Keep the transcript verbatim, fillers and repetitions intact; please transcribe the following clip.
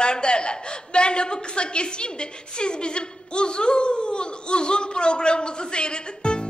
Derler. Ben lafı kısa keseyim de siz bizim uzun uzun programımızı seyredin.